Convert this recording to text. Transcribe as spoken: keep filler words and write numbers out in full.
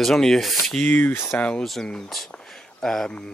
There's only a few thousand um,